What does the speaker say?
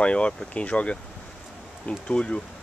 Maior para quem joga entulho.